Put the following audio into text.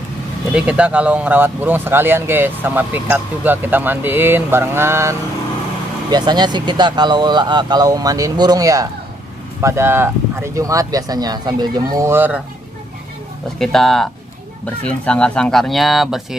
Jadi kita kalau ngerawat burung sekalian guys, sama pikat juga kita mandiin barengan. Biasanya sih kita kalau mandiin burung ya pada hari Jumat biasanya sambil jemur. Terus kita bersihin sangkar-sangkarnya,